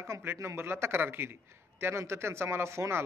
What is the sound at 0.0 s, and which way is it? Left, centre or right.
A man's voice, right.